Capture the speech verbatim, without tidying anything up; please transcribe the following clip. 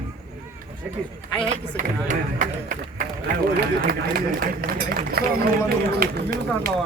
आहे आहे की सगळं.